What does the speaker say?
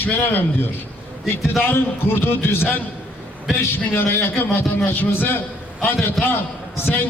Veremem diyor. İktidarın kurduğu düzen 5 milyona yakın vatandaşımızı adeta sen